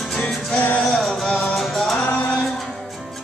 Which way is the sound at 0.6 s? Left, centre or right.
Left.